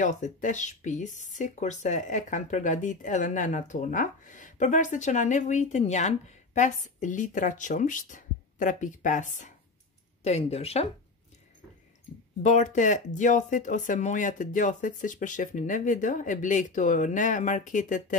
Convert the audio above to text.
Djathit të shtëpisë, sikurse e kanë përgatit edhe nënat tona. Përbërësit që na nevojiten janë 5 litra qumsht, 3.5 të yndyrshëm, bar të djathit ose moja të djathit, siç po shihni në video, e blej këto në marketet.